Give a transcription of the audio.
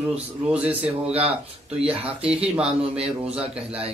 रोज़े से होगा तो ये हकीकी मानों में रोज़ा कहलाएगा।